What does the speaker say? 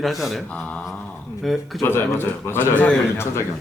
하지 않아요? 아. 네, 그죠? 맞아요, 맞아요, 맞아요. 네. 천사경.